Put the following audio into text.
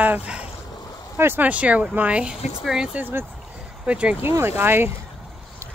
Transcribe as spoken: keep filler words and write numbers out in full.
I just wanna share what my experience is with, with drinking. Like I